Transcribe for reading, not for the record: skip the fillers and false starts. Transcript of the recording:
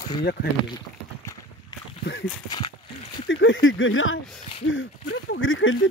ये खाइन केते गहिरा है, पूरा पोखरी खन।